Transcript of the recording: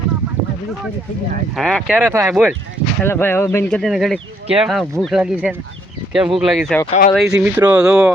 હા, ક્યારે થાય બોલ? એટલે ભાઈ, હવે બંધ કરી દે ને ઘડીક. કેમ? હા, ભૂખ લાગી છે. કેમ ભૂખ લાગી છે? હવે ખાવા જઈ છે મિત્રો, જુઓ.